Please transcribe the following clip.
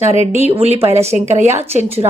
రెడ్డి, ఉల్లిపాయల శంకరయ్య, చెంచు.